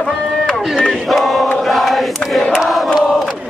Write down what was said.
伊藤大輔。